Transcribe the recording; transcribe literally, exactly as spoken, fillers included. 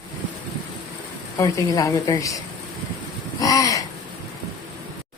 forty kilometers. Ah!